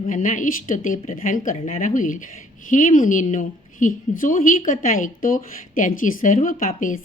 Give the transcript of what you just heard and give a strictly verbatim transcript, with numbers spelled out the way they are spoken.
सर्वांना इष्ट ते प्रदान करणारा होईल. हे मुनींनो, ही जो ही कथा ऐकतो त्यांची सर्व पापे.